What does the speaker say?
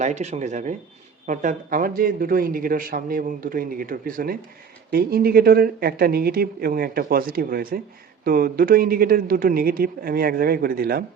লাইটের সঙ্গে যাবে। অর্থাৎ আমার যে দুটো ইন্ডিকেটর সামনে এবং দুটো ইন্ডিকেটর পিছনে, এই ইন্ডিকেটরের একটা নেগেটিভ এবং একটা পজিটিভ রয়েছে। তো দুটো ইন্ডিকেটর দুটো নেগেটিভ আমি এক জায়গায় করে দিলাম।